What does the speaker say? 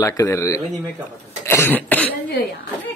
ಲಕ್ಕದೇರ್ರಿ.